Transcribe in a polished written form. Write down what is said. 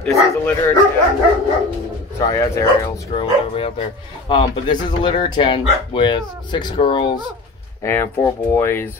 This is a litter of 10. Sorry, that's Ariel screwing with everybody out there. But this is a litter of 10 with 6 girls and 4 boys.